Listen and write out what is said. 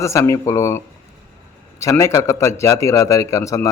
సమీపంలో చెన్నై కలకత్తా జాతీయ రహదారికి అనుసంధానం.